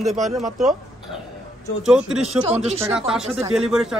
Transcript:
পাবেন মাত্র 3450 টাকা, তার সাথে ডেলিভারি।